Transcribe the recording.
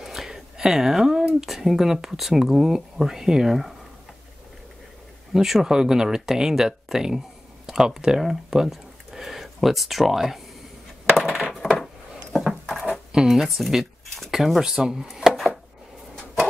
And I'm gonna put some glue over here. I'm not sure how you're gonna retain that thing up there, but let's try. That's a bit cumbersome.